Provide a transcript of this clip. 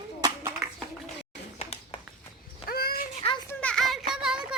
Ama aslında arka balık.